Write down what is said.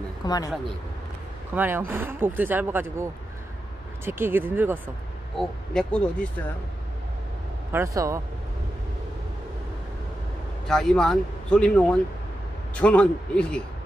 그만해. 큰일 났네, 이거. 그만해요. 목도 짧아가지고 제끼기도 힘들겠어. 내 꽃 어디 있어요? 버렸어. 자, 이만 솔림농원 전원 일기.